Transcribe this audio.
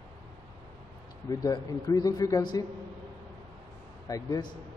With the increasing frequency like this.